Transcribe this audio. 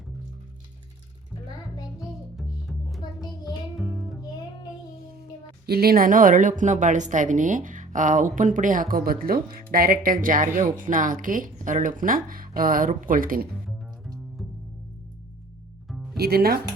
ಇಲ್ಲಿ ನಾನು ಅರಳುಪ್ಪನ್ನ ಬಳಸ್ತಾ ಇದ್ದೀನಿ. ಉಪ್ಪಿನ ಪುಡಿ ಹಾಕೋ ಬದಲು ಡೈರೆಕ್ಟಾಗಿ ಜಾರ್ಗೆ ಉಪ್ಪನ್ನ ಹಾಕಿ ಅರಳುಪ್ಪನ್ನ ರುಬ್ಕೊಳ್ತೀನಿ. ಇದನ್ನು.